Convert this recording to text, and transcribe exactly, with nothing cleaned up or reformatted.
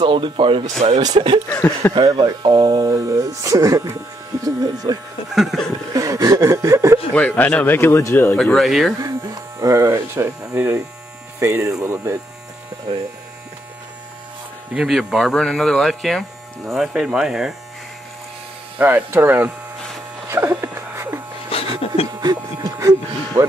The only part of the side of his head. I have like all this. It's like Wait, I know, make it legit. Like, like right here? Alright, right, try. I need to fade it a little bit. Oh yeah. You're gonna be a barber in another life, Cam? No, I fade my hair. Alright, turn around. What?